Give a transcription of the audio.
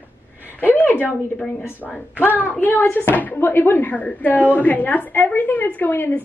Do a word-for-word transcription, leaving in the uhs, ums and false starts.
Maybe I don't need to bring this one. Well, you know, it's just like, well, it wouldn't hurt though. Okay, that's everything that's going in this.